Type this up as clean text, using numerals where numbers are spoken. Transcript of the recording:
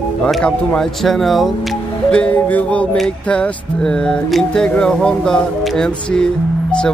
Welcome to my channel. Today we will make test Integra Honda NC.